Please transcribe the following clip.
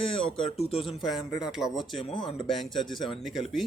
ఒక 2500 అట్లా అవ్వచ్చేమో, and bank charges అవన్నీ కలిపి.